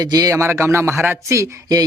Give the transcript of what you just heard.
જે અમારા ગામના મહારાજ છે એ.